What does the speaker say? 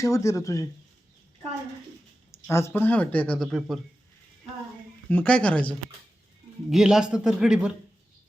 होती रे तुझी? काल. आज पण आहे वाटतं एखादा पेपर. हा. मग काय करायचं? गेला असतं तर गडीभर.